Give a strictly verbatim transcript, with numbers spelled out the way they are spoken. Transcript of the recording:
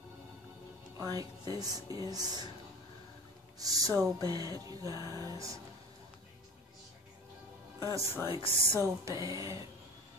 Like, this is so bad, you guys. That's like so bad.